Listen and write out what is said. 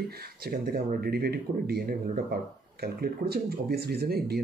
সেখান থেকে আমরা ডেরিভেটিভ করে ডিএনএ ভ্যালুটা ক্যালকুলেট করেছি এবং অবভিয়াস রিজনে ডিএন।